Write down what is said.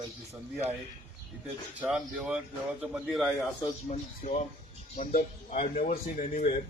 संधी आहे. इथे छान देवाचं मंदिर आहे. असंच सेवा मंडप I never seen anywhere.